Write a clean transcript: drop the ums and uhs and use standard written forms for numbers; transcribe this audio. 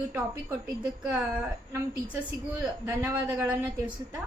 Topic ಕೊಟ್ಟಿದ್ದಕ್ಕೆ ನಮ್ಮ ಟೀಚರ್ಸಿಗೂ ಧನ್ಯವಾದಗಳನ್ನು ತಿಳಿಸುತ್ತಾ.